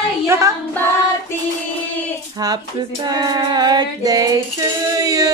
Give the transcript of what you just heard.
Yang bati. Happy birthday to you.